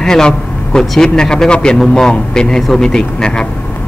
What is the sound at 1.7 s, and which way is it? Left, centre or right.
A man's voice, centre.